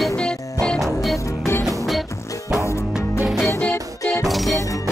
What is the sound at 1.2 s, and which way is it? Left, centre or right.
Music, left.